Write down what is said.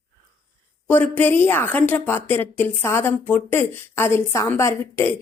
ஒரு பெரிய அகன்ற பாத்திரத்தில் சாதம் போட்டு அதில் சாம்பார் விட்டு.